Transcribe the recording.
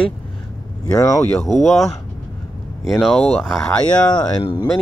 You know, Yahuwah, you know, Ahaya, and many